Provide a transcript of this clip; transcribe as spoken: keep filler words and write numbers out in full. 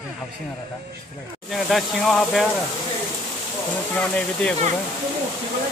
जों हाबसिगोन आरो दा जोङो दा सिङाव हाबबाय आरो सिङाव नैबे दैया गदों।